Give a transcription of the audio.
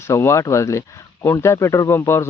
8:15 वाजले. कोणत्या पेट्रोल पंपावर?